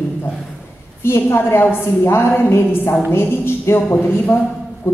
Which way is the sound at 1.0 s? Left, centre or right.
Left.